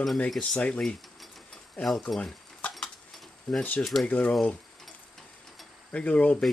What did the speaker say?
Going to make it slightly alkaline. And that's just regular old baking.